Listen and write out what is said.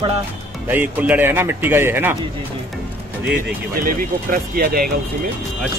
बड़ा दही कुल्हड़ है ना, मिट्टी का ये है ना। जी जी जी। ये देखिए भाई, जलेबी को क्रश किया जाएगा उसी में।